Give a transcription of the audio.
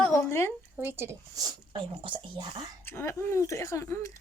Alin? Wait, today. Aywan ko sa iya ah. Ay, ano ito ikan?